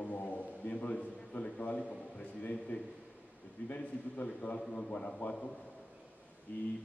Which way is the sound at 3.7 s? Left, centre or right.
Left.